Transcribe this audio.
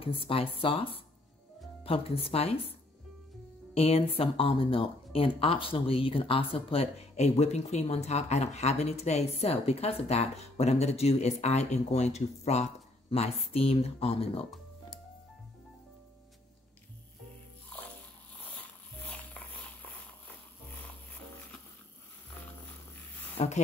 Spice sauce, pumpkin spice, and some almond milk. And optionally, you can also put a whipping cream on top. I don't have any today, so because of that, what I'm gonna do is I am going to froth my steamed almond milk. Okay.